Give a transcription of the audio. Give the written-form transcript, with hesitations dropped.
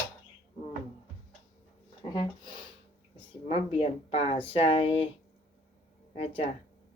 สิมาเบียนปลาใส่ นะจ้ะ